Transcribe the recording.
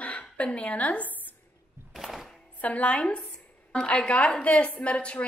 Bananas, some limes. I got this Mediterranean.